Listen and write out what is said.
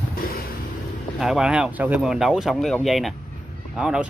Các bạn thấy không, sau khi mà mình đấu xong cái cọng dây nè, đó, đấu.